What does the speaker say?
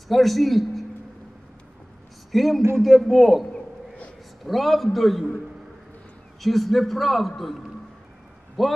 Скажіть, з ким буде Бог? З правдою чи з неправдою?